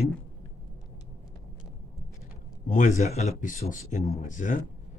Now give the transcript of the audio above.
Moins 1 à la puissance n moins 1.